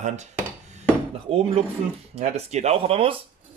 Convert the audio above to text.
Hand nach oben lupfen. Ja, das geht auch, aber muss.